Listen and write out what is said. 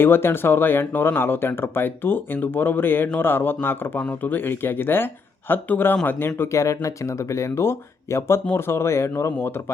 58,848 ರೂಪಾಯಿ ಇತ್ತು. ಇಂದು ಬರೋಬ್ಬರಿ 764 ರೂಪಾಯಿ ಅನ್ನುವಂಥದ್ದು ಇಳಿಕೆಯಾಗಿದೆ. 10 ಗ್ರಾಮ್ 18 ಕ್ಯಾರೆಟ್ನ ಚಿನ್ನದ ಬೆಲೆ ಎಂದು 73,230 ರೂಪಾಯಿ.